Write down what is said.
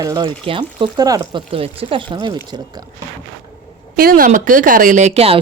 വെള്ളം ഒഴിക്കാം. കുക്കർ അടുപ്പത്ത് വെച്ച് കഷ്ണം വേവിച്ചെടുക്കാം. ഇനി നമുക്ക് കറിയിലേക്ക്.